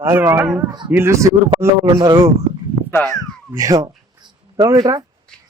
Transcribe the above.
కాదు మామ, వీళ్ళు చూసి ఎవరు పనిలో వాళ్ళు ఉన్నారు. తమ్ముడు.